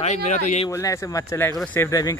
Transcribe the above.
भाई मेरा तो यही बोलना है, ऐसे मत चलाया करो, सेफ ड्राइविंग।